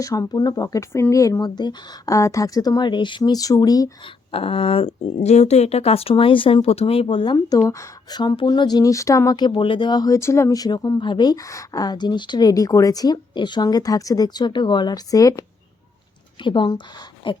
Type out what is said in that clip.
সম্পূর্ণ pocket friendly. এর মধ্যে থাকছে তোমার রেশমি চুড়ি। যেহেতু এটা কাস্টমাইজ, আমি প্রথমেই বললাম, তো সম্পূর্ণ জিনিসটা আমাকে বলে দেওয়া হয়েছিল, আমি সেরকমভাবেই জিনিসটা রেডি করেছি। এর সঙ্গে থাকছে দেখছো একটা গলার সেট এবং।